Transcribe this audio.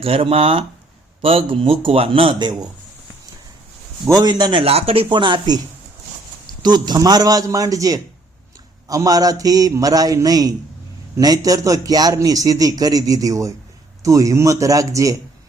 ઘરમાં પગ મૂકવા ન દેવો. ગોવિંદાને લાકડી પણ આપી, તું ધમારવા જ માંડજે, અમારાથી મરાય નહીં, નહીતર તો ક્યારની સીધી કરી દીધી હોય. તું હિંમત રાખજે.